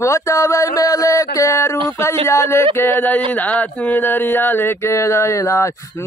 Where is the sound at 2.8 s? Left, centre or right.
Left.